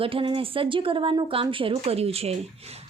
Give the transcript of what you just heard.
સંગઠનને સજ્જ કરવાનું કામ શરૂ કર્યું છે.